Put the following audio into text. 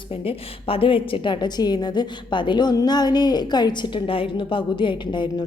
Husband. അപ്പം അത് വെച്ചിട്ടാട്ടോ ചെയ്യുന്നത്. അപ്പം അതിലൊന്ന് അവന് കഴിച്ചിട്ടുണ്ടായിരുന്നു, പകുതിയായിട്ടുണ്ടായിരുന്നു.